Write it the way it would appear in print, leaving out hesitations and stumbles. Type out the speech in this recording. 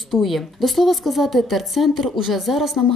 Пустує. До слова сказати, терцентр уже зараз намагається.